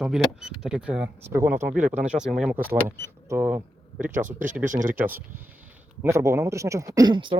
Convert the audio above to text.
Автомобілі, так як з пригону автомобіля і по даний час він в моєму користуванні. То рік часу, трішки більше, ніж рік часу. Не фарбована внутрішня сторона.